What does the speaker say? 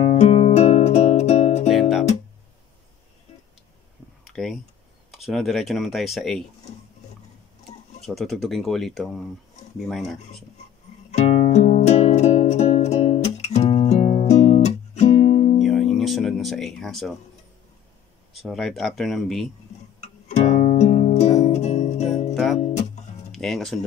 Then tap. Okay. Sunod, diretso naman tayo sa A. So, tutugtugin ko ulit itong B minor. So, yun yung sunod na sa A, ha? So right after ng B, tap, then kasunod.